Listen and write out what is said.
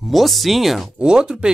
Mocinha, outro